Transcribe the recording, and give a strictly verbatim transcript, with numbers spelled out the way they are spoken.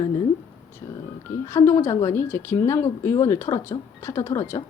저기 한동훈 장관이 이제 김남국 의원을 털었죠. 탈탈 털었죠.